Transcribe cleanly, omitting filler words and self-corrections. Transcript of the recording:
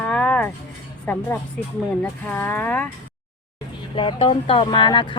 สำหรับ10,000นะคะ และต้นต่อมานะคะ